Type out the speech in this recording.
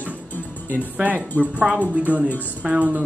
In fact, we're probably going to expound on